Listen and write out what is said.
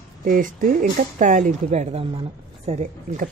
Taste. ఇంకా తాలింపు పెడదాం మనం. సరే, ఇంకా.